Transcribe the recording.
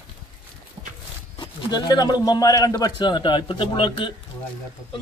ഇതെല്ലാം നമ്മൾ ഉമ്മമാരെ കണ്ട് പഠിച്ചതാണ് കേട്ടോ. ഇപ്പോഴത്തെ പിള്ളേർക്ക്.